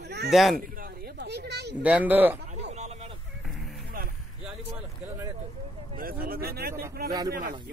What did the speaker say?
Then the.